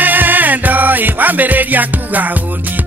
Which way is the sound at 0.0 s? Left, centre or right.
Right.